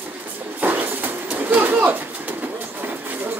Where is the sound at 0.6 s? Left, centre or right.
Right.